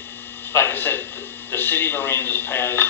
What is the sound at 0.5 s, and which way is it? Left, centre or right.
Speech, left.